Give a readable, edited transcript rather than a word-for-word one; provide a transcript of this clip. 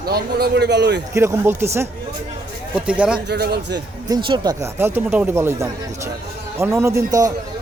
মোটামুটি ভালোই। কিরকম বলতেছে প্রতিকারা? 300 বলছে। 300 টাকা, তাহলে তো মোটামুটি ভালোই দাম বলছে। অন্য অন্য দিন তো।